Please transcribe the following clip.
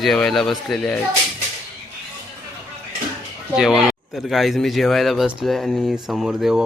जेवायला बसलेले आहेत जेवण. तर गाईज, मी जेवायला बसलोय आणि समोर देव.